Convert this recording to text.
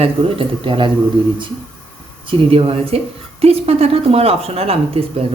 এলাচ গুঁড়ো, এটাতে একটু এলাচ গুঁড়ো দিয়ে দিচ্ছি। চিনি দেওয়া হয়েছে। তেজপাতাটা তোমার অপশনাল, আমি তেজপাতা।